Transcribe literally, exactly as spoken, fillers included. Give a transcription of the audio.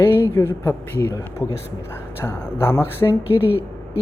A 교집합 B를 보겠습니다. 자, 남학생끼리.